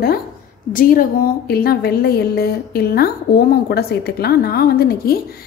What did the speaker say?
ஜீரகம் இல்லைனா வெள்ளை எள்ளு இல்லைனா ஓமம் கூட சேர்த்துக்கலாம். நான் வந்து இன்றைக்கி